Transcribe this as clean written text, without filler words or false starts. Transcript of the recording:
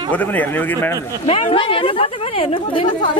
उतै पनि हेर्ने हो कि म्याडम? म्याम, हेर्नु, कतै पनि हेर्नु।